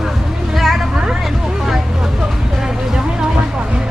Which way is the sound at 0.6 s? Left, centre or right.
Centre.